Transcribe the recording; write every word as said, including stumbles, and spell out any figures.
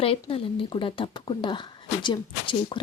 ప్రయత్నాలన్నీ కూడా తప్పకుండా విజయం చేకూర.